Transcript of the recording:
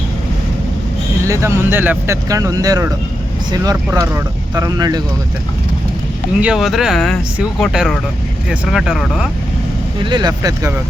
ಇಲ್ಲಿಂದ ಮುಂದೆ ಲೆಫ್ಟ್ ಎತ್ಕೊಂಡು ಒಂದೇ ರೋಡು, ಸಿಲ್ವರ್ಪುರ ರೋಡು, ತರಮನಹಳ್ಳಿಗೆ ಹೋಗುತ್ತೆ. ಹಿಂಗೆ ಹೋದರೆ ಶಿವಕೋಟೆ ರೋಡು, ಹೆಸರುಘಟ್ಟ ರೋಡು. ಇಲ್ಲಿ ಲೆಫ್ಟ್ ಎತ್ಕೋಬೇಕು.